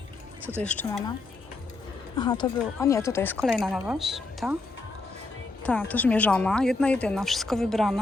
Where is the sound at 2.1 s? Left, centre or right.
Centre.